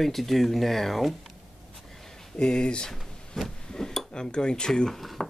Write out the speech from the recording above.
Going to do now is I'm going to